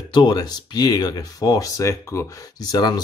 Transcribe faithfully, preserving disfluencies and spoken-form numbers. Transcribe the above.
Direttore spiega che forse, ecco, ci saranno.